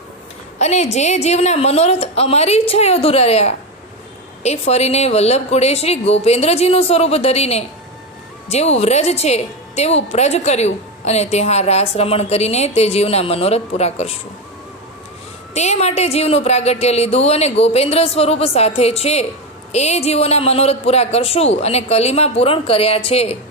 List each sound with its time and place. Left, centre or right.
0.6 s a woman's voice: left
15.5 s a woman's voice: left